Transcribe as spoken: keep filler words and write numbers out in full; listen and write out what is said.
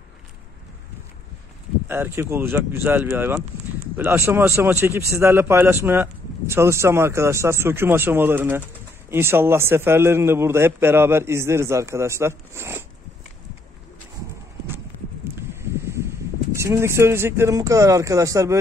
Erkek olacak güzel bir hayvan. Böyle aşama aşama çekip sizlerle paylaşmaya çalışacağım arkadaşlar. Söküm aşamalarını. İnşallah seferlerini de burada hep beraber izleriz arkadaşlar. Şimdilik söyleyeceklerim bu kadar arkadaşlar. Böyle